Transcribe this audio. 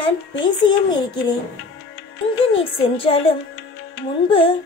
நான் பேசியும் இருக்கிறேன். எங்கு நீர் சென்றாலும் முன்பு.